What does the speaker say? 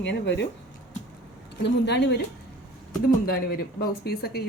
ഇങ്ങനെ വരും. ഇത് മുന്താണി വരും, ഇത് മുന്താണി വരും. ബ്ലൗസ് പീസൊക്കെ.